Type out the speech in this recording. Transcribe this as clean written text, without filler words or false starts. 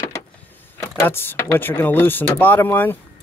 That's what you're going to loosen the bottom one.